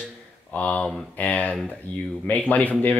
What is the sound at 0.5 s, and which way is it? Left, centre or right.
Speech, left.